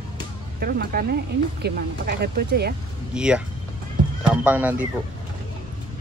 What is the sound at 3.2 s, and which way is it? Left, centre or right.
Speech, centre.